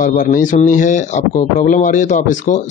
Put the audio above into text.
बार बार नहीं सुननी है। आपको प्रॉब्लम आ रही है तो आप इसको